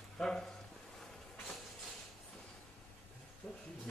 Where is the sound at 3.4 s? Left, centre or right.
Centre.